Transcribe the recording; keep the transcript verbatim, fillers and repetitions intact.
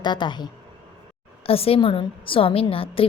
आहे. असे म्हणून स्वामींना त्रि.